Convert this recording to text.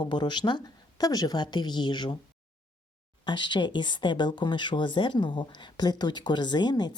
Борошна та вживати в їжу. А ще із стебел комишу озерного плетуть корзини.